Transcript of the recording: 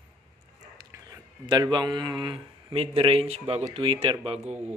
Dalawang mid-range bago tweeter bago.